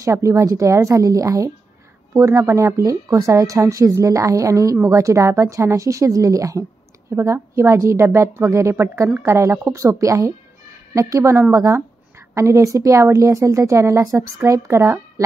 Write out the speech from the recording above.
अशी आपली भाजी तयार झालेली आहे. पूर्णपणे आपले घोसाळे छान शिजलेलं आहे आणि मुगाची डाळ पण छान अशी शिजलेली आहे. हे बघा, ही भाजी डब्यात वगैरे पटकन करायला खूप सोपी आहे. नक्की बनवून बघा आणि रेसिपी आवडली असेल तर चॅनलला सबस्क्राईब करा.